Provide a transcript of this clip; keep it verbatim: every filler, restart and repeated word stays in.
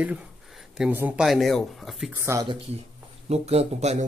Temos um painel afixado aqui no canto, um painel.